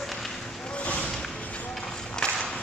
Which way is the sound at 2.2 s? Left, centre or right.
Left.